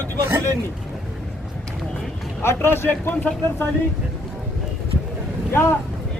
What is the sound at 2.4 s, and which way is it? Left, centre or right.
Speech, left.